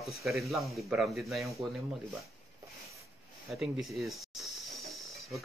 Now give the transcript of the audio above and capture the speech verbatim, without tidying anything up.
Ka rin lang, di branded na yung kunin mo, di ba? I think this is, wag.